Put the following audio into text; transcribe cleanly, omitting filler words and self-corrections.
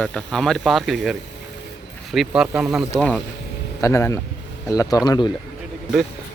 കേട്ടോ. അവന്മാർ പാർക്കിൽ കയറി. ഫ്രീ പാർക്കാണെന്നാണ് തോന്നുന്നത്. തന്നെ തന്നെ എല്ലാം തുറന്നിടില്ല.